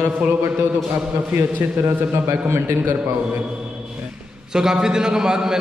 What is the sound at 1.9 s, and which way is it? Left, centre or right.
Speech, right.